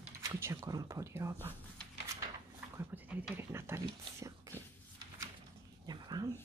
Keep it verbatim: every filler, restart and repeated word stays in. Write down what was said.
Qui c'è ancora un po' di roba, come potete vedere, natalizia. Ok, andiamo avanti.